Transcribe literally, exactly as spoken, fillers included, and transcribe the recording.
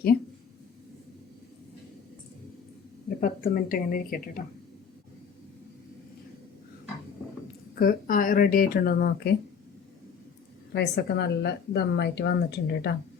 ഒരു പത്ത് മിനിറ്റ് ഇങ്ങനെ ഇരിക്കട്ടെ കേട്ടോ. റെഡി ആയിട്ടുണ്ടോ നോക്കി. റൈസൊക്കെ നല്ല ദമ്മായിട്ട് വന്നിട്ടുണ്ട് കേട്ടോ.